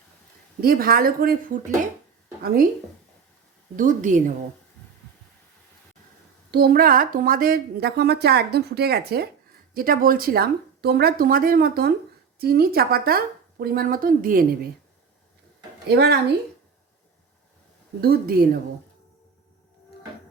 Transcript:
দিয়ে ভালো করে ফুটলে আমি দুধ দিয়ে নেব। তোমরা তোমাদের দেখো আমার চা একদম ফুটে গেছে। যেটা বলছিলাম, তোমরা তোমাদের মতন চিনি চা পাতা পরিমাণ মতন দিয়ে নেবে। এবার আমি দুধ দিয়ে নেব।